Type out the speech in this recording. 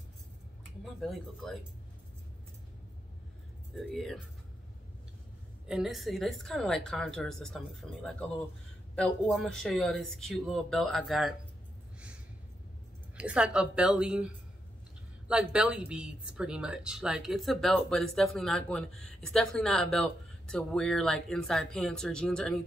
What my belly look like? Oh, yeah. And this kind of like contours the stomach for me, like a little belt. Oh, I'm gonna show y'all this cute little belt I got. It's like a belly, like belly beads pretty much. Like it's a belt, but it's definitely not a belt to wear like inside pants or jeans or anything.